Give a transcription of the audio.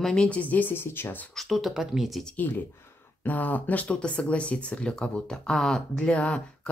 Моменте здесь и сейчас что-то подметить или на что-то согласиться для кого-то, а для